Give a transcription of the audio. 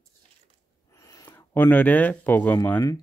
오늘의 복음은